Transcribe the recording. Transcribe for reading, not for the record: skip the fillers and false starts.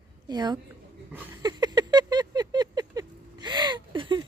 Yok.